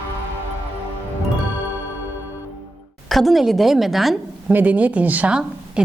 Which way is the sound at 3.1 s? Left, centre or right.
Centre.